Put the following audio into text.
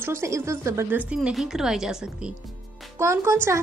दूसरों से इज्जत जबरदस्ती नहीं करवाई जा सकती। कौन कौन चाहता